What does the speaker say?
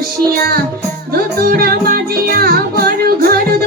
বসিয়া দোতরা বাজিয়া বড় ঘর।